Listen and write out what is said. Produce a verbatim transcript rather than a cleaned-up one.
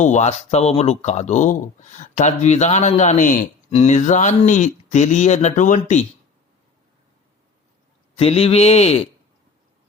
వాస్తవములు కాదో, తద్విధానంగానే నిజాన్ని తెలియనటువంటి తెలివే.